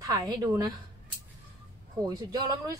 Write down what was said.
ถ่ายให้ดูนะ โหยสุดยอดแล้วไม่รู้